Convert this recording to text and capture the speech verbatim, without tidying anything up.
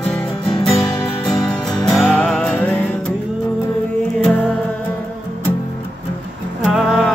Hallelujah.